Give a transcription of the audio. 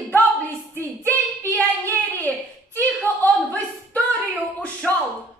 Доблести, день пионерии, тихо он в историю ушел.